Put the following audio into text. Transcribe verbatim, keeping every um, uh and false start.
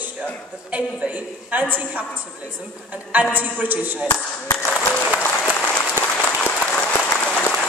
Of envy, anti-capitalism and anti-Britishness.